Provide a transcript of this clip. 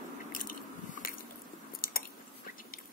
(no speech)